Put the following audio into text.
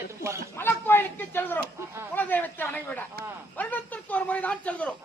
மலைக்கோயிலுக்கு செல்கிறோம். குலதெய்வத்தை வணங்கிவிட வருடத்திற்கு ஒரு முறை தான் செல்கிறோம்.